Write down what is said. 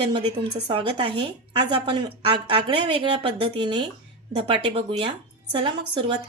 मध्ये तुमचं स्वागत आहे. आज आपण आगळ्या वेगळ्या पद्धतीने धपाटे बघूया. चला मग सुरुवात.